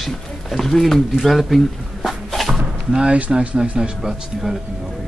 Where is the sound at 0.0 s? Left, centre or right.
Centre.